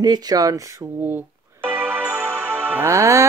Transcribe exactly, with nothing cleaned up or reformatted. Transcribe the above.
Nichan suu.